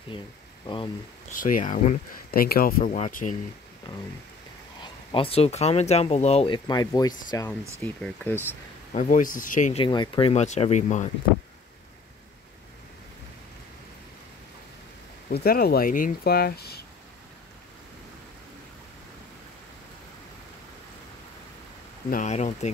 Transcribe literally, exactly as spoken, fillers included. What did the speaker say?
Here. Um, so yeah, I wanna thank y'all for watching. Um, also, comment down below if my voice sounds deeper, 'cause my voice is changing like pretty much every month. Was that a lightning flash? No, I don't think.